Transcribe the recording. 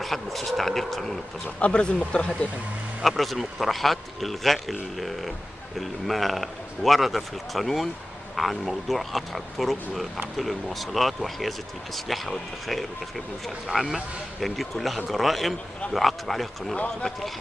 بخصوص تعديل قانون التظاهر. أبرز المقترحات يا فندم؟ أبرز المقترحات إلغاء ما ورد في القانون عن موضوع قطع الطرق وتعطيل المواصلات وحيازة الأسلحة والذخائر وتخريب المنشآت العامة، لأن دي كلها جرائم يعاقب عليها قانون العقوبات الحالي.